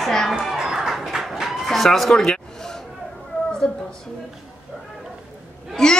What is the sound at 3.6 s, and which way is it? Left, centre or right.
Speech, left.